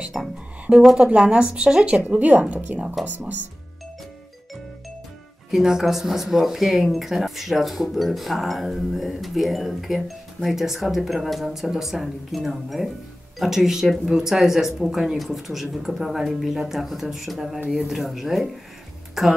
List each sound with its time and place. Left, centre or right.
0.2 s speech: centre
2.1 s a woman's voice: right
3.0 s speech: centre
5.5 s speech: centre